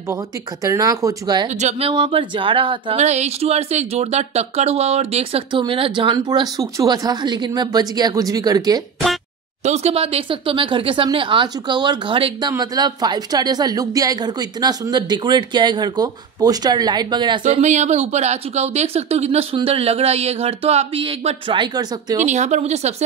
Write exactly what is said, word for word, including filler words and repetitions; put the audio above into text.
बहुत ही खतरनाक हो चुका है। तो जब मैं वहाँ पर जा रहा था मेरा H two are से एक जोरदार टक्कर हुआ और देख सकते हो मेरा जान पूरा सूख चुका था, लेकिन मैं बच गया कुछ भी करके। तो उसके बाद देख सकते हो मैं घर के सामने आ चुका हूँ और घर एकदम मतलब फाइव स्टार जैसा लुक दिया है घर को, इतना सुंदर डेकोरेट किया है घर को पोस्टर लाइट वगैरह से। तो मैं यहाँ पर ऊपर आ चुका हूँ, देख सकते हो कितना सुंदर लग रहा है ये घर। तो आप भी एक बार ट्राई कर सकते हो। लेकिन यहाँ पर मुझे सबसे